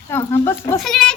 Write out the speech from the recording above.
हा, बस बस.